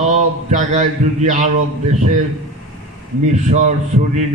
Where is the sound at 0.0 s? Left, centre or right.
Right.